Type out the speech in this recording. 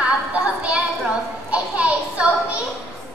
Have the Havana Girls, aka Sophie,